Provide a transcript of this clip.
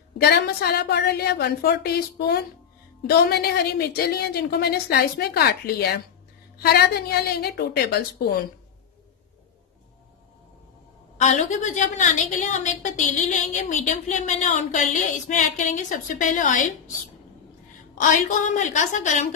गरम मसाला पाउडर लिया 1/4 टीस्पून। 2 मैंने हरी मिर्चें ली हैं जिनको मैंने स्लाइस में काट लिया है। हरा धनिया लेंगे 2 टेबलस्पून। आलू के भुजिया बनाने के लिए हम एक पतीली लेंगे। मीडियम फ्लेम मैंने ऑन कर लिया। इसमें ऐड करेंगे सबसे पहले ऑयल। ऑयल को हम हल्का सा गर्म।